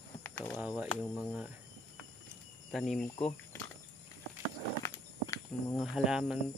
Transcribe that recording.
Kawawa yung mga tanim ko, yung mga halaman.